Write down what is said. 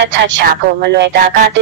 ထပ်ရှာဖို့မလွယ်တာက